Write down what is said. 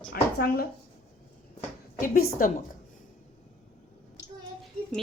आणि चांगलं ते भिजतं मग. मी.